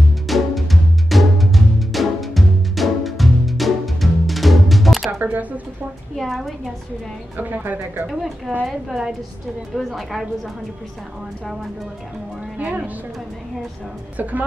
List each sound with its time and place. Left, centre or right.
0.3 s music: centre
5.2 s speech: right
6.1 s a woman's voice: centre
7.3 s speech: right
8.1 s a woman's voice: centre
12.5 s speech: right
14.1 s speech: right